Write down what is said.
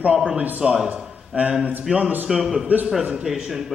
Properly sized. And it's beyond the scope of this presentation, but